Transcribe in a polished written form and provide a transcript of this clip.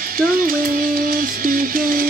The winds begin.